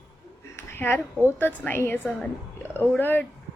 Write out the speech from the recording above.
यार, होतच नाही आहे सहन एवढं.